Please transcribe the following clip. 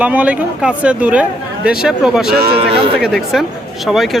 আসসালামু আলাইকুম। কাছে দূরে দেশে প্রবাসে যে যেখান থেকে দেখছেন সবাইকে।